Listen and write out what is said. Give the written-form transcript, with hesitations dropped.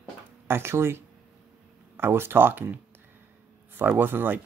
Actually, I was talking, so I wasn't like